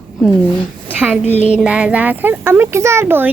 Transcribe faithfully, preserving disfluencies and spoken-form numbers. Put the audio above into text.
Hmm. Kendiliğinden zaten ama güzel bir oyun.